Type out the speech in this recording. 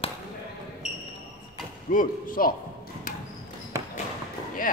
Good, soft. Yeah.